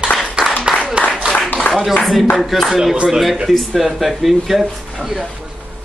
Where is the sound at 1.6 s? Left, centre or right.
Left.